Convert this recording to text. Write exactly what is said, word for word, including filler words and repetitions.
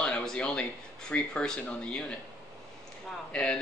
I was the only free person on the unit. Wow. And